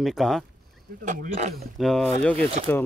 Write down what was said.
입니까? 일단 모르겠어요. 여기 지금.